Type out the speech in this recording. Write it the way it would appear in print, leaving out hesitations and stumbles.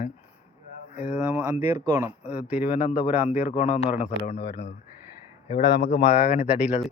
ഇത് അന്തിയൂർക്കോണം, തിരുവനന്തപുരം അന്തിയൂർക്കോണം എന്ന് പറയുന്ന സ്ഥലമാണ് വരുന്നത്. ഇവിടെ നമുക്ക് മഹാഗണി തടിയിലുള്ള.